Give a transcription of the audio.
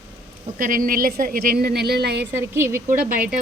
ఒక 2 నెలలు అయ్యేసరికి ఇవి కూడా బయట.